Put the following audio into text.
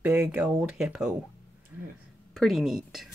Big old hippo. Yes. Pretty neat.